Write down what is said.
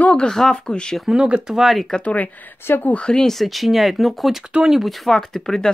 Много гавкающих, много тварей, которые всякую хрень сочиняют, но хоть кто-нибудь факты предоставит.